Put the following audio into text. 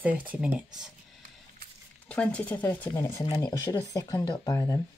30 minutes. 20 to 30 minutes, and then it should have thickened up by then.